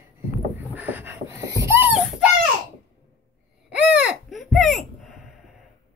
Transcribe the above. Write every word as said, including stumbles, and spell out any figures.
Hey, stop it!